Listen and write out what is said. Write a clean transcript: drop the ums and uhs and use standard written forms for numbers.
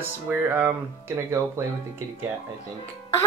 We're gonna go play with the kitty cat, I think.